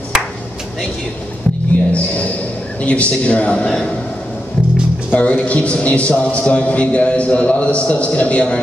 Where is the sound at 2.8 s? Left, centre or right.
Left.